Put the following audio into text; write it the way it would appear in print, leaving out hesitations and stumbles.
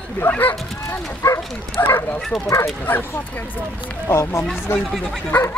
Dobra, super, hejka, cześć. O, mam zgadnij.